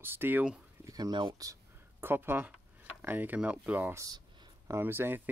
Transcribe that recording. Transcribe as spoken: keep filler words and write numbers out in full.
Steel, you can melt copper, and you can melt glass. Um, is there anything